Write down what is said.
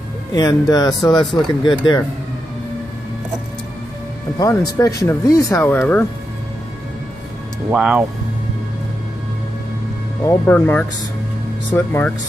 And so that's looking good there. Upon inspection of these, however, wow, all burn marks, slip marks.